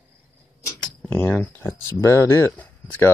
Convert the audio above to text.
And that's about it. It's got